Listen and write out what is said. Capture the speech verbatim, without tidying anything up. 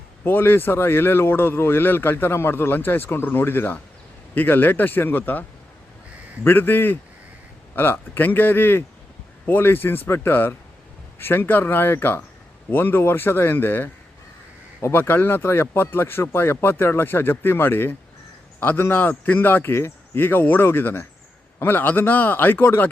ಪೊಲೀಸರ ಎಲ್ಲೆಲ್ಲಿ ಓಡೋದ್ರು, ಎಲ್ಲೆಲ್ಲಿ ಕಳ್ತನ ಮಾಡಿದ್ರು, ಲಂಚ ಇಸ್ಕೊಂಡ್ರು ನೋಡಿದ್ದೀರಾ? ಈಗ ಲೇಟೆಸ್ಟ್ ಏನು ಗೊತ್ತಾ? ಬಿಡದಿ ಅಲ್ಲ, ಕೆಂಗೇರಿ ಪೊಲೀಸ್ ಇನ್ಸ್ಪೆಕ್ಟರ್ ಶಂಕರ್ ನಾಯಕ ಒಂದು ವರ್ಷದ ಹಿಂದೆ ಒಬ್ಬ ಕಳ್ಳನ ಹತ್ರ ಎಪ್ಪತ್ತು ಲಕ್ಷ ರೂಪಾಯಿ, ಎಪ್ಪತ್ತೆರಡು ಲಕ್ಷ ಜಪ್ತಿ ಮಾಡಿ ಅದನ್ನು ತಿಂದಾಕಿ ಈಗ ಓಡೋಗಿದ್ದಾನೆ. ಆಮೇಲೆ ಅದನ್ನು ಹೈಕೋರ್ಟ್ಗೆ ಹಾಕಿ.